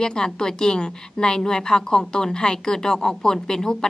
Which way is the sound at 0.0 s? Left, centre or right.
Left.